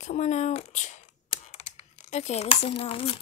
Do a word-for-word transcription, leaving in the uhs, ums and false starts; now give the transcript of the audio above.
Come on out. Okay, this is not working.